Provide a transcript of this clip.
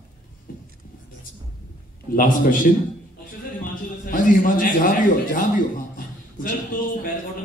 Last question. हाँ जी हिमांशु, जहाँ भी हो, जहाँ भी हो, हाँ। सर, तो बेल बॉटम।